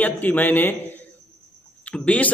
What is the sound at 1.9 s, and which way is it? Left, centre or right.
Speech, left.